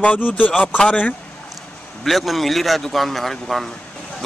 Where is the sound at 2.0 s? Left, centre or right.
Centre.